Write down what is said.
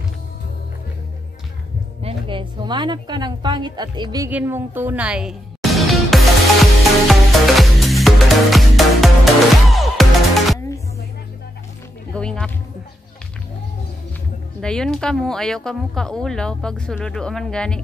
Yan guys, humanap ka ng pangit at ibigin mong tunay. Going up. Dayon kamo, ayaw kamo kaulaw pagsulod man gani.